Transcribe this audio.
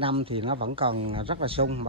Năm thì nó vẫn còn rất là sung.